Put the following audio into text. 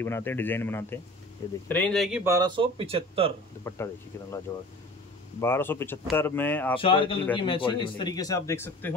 बनाते हैं, डिजाइन बनाते हैं। ये देखिए रेंज आएगी 1275। दुपट्टा देखिए कितना लाजवाब, 1275 में आपको चार कलर की मैचिंग इस तरीके से आप देख सकते हो।